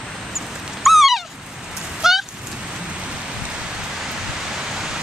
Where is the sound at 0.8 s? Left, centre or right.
Centre.